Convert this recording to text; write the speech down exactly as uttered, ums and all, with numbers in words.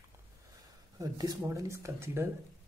Uh, this model is considered.